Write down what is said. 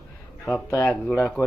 সপ্তাহে এক জোড়া করে।